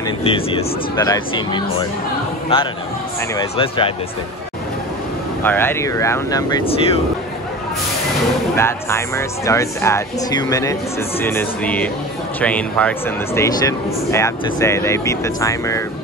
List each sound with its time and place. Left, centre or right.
0.2 s speech: centre
5.4 s speech: centre
8.5 s speech: centre